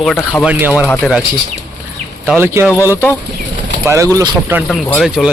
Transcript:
কটা খাবার নিয়ে আমার হাতে রাখি, তাহলে কী হবে বলো তো, পায়রাগুলো সব টান টান ঘরে চলে।